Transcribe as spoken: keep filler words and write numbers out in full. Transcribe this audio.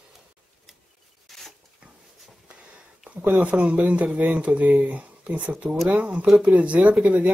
Qua andiamo a fare un bel intervento di pinzatura, un po' più leggera perché vediamo.